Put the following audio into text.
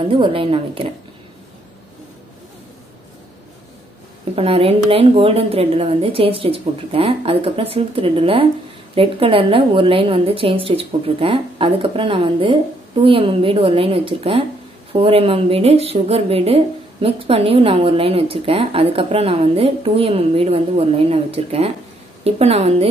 வந்து ஒரு லைன் நான் வைக்கிறேன். இப்போ நான் ரெண்டு லைன் கோல்டன் த்ரெட்டில் வந்து செயின் ஸ்டிச் போட்டிருக்கேன். அதுக்கப்புறம் சில்க் த்ரெட்டில் ரெட் கலரில் ஒரு லைன் வந்து செயின் ஸ்டிச் போட்டிருக்கேன். அதுக்கப்புறம் நான் வந்து 2 mm பீடு ஒரு லைன் வச்சுருக்கேன். 4 mm bead sugar bead mix பண்ணி நான் ஒரு லைன் வச்சுருக்கேன். அதுக்கப்புறம் நான் வந்து 2 mm பீடு வந்து ஒரு லைன் நான் வச்சுருக்கேன். இப்போ நான் வந்து